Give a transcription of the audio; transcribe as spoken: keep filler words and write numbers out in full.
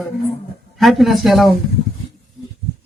Happiness ఎలా ఉంది?